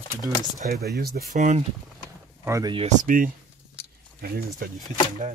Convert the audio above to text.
To do is either use the phone or the USB, na hizi zitajificha ndani.